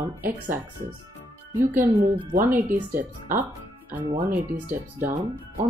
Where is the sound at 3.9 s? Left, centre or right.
Centre.